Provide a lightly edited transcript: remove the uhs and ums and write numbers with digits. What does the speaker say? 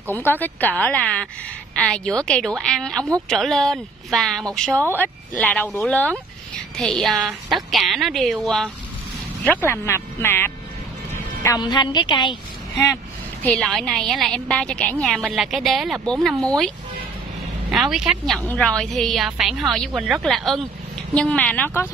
Cũng có kích cỡ là giữa cây đũa ăn, ống hút trở lên và một số ít là đầu đũa lớn. Thì tất cả nó đều rất là mập mạp, đồng thanh cái cây ha. Thì loại này là em bao cho cả nhà mình là cái đế là 4 5 muối. Đó, quý khách nhận rồi thì phản hồi với Quỳnh rất là ưng. Nhưng mà nó có.